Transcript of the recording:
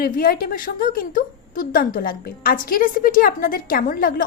Gravy আইটেমের সঙ্গেও কিন্তু দুর্দান্ত লাগবে। আজকের রেসিপিটি আপনাদের কেমন লাগলো?